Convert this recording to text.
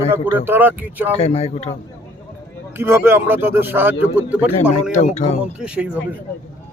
করে তারা কি চান, কিভাবে আমরা তাদের সাহায্য করতে পারি, মাননীয় মুখ্যমন্ত্রী সেইভাবে।